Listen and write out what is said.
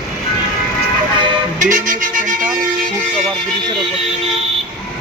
BMS centre foot over ব্রিজের ওপর থেকে।